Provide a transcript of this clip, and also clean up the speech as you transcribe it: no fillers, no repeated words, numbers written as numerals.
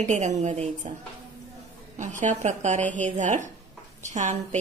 रंग द्यायचा. अशा प्रकारे हे झाड छान.